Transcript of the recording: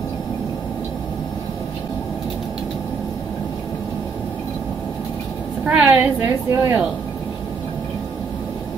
Surprise, there's the oil.